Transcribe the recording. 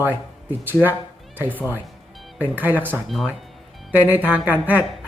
อยด์ติดเชื้อไทฟอยด์เป็นไข้ลักษาน้อย แต่ในทางการแพทย์